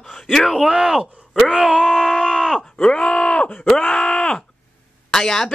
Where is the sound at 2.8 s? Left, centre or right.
Centre.